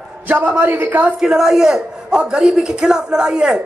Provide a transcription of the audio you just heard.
जब हमारी विकास की लड़ाई है और गरीबी के खिलाफ लड़ाई है।